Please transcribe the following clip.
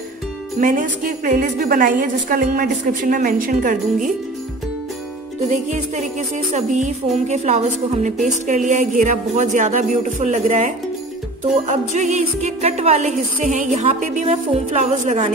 मैंने इसकी एक प्लेलिस्ट भी बनाई है जिसका लिंक मैं डिस्क्रिप्शन में मेंशन कर दूंगी। तो देखिए इस तरीके से सभी फोम के फ्लावर्स को हमने पेस्ट कर लिया है। घेरा बहुत ज़्यादा ब्यूटीफुल लग रहा है। तो अब जो ये इसके कट वाले हिस्से हैं यहाँ पे भी मैं फोम फ्लावर्स लगाने